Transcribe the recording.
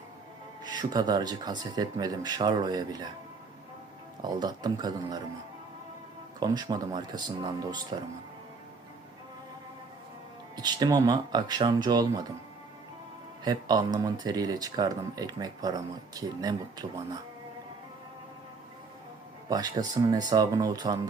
Şu kadarcık haset etmedim Şarlo'ya bile. Aldattım kadınlarımı. Konuşmadım arkasından dostlarımın. İçtim ama akşamcı olmadım. Hep alnımın teriyle çıkardım ekmek paramı ki ne mutlu bana. Başkasının hesabına utandım.